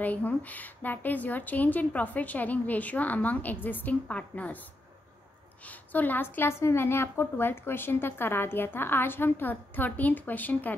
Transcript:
रही हूँ, that is your change in profit sharing ratio among existing partners. So last class में मैंने आपको 12th question तक करा दिया था, आज हम 13th question.